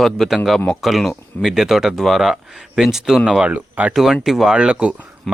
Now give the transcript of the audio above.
అద్భుతంగా మొక్కలను మిద్దె తోట ద్వారా పెంచుతూ ఉన్నవాళ్ళు, అటువంటి వాళ్లకు.